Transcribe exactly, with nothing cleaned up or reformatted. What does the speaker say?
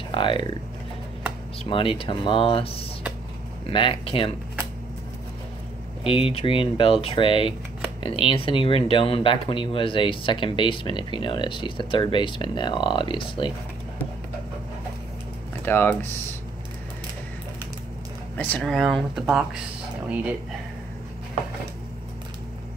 Retired. Yasmany Tomas, Matt Kemp, Adrian Beltre, and Anthony Rendon back when he was a second baseman, if you notice. He's the third baseman now, obviously. My dog's messing around with the box. Don't eat it.